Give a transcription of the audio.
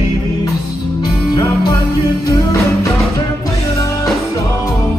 Baby, just drop what you're doing, 'cause they're playing our song.